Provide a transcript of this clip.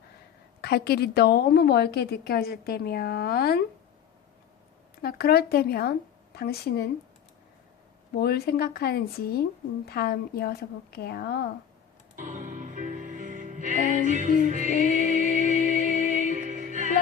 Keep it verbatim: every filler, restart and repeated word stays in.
갈 길이 너무 멀게 느껴질 때면, 아, 그럴 때면 당신은 뭘 생각하는지 음, 다음 이어서 볼게요. And you think.